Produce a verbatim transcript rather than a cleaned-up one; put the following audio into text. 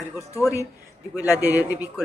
Agricoltori, di quella delle, delle piccole.